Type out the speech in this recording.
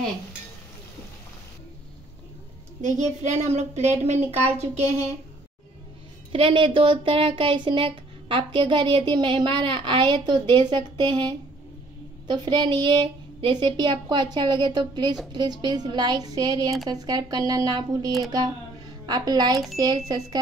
देखिए फ्रेंड, हम लोग प्लेट में निकाल चुके हैं। फ्रेंड, ये दो तरह का स्नैक आपके घर यदि मेहमान आए तो दे सकते हैं। तो फ्रेंड, ये रेसिपी आपको अच्छा लगे तो please please please like share and subscribe करना ना भूलिएगा। आप like share subscribe.